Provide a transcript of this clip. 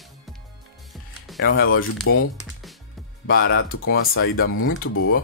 É um relógio bom, barato, com a saída muito boa.